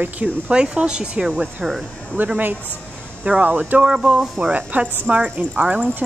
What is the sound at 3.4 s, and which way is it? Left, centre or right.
Speech, right.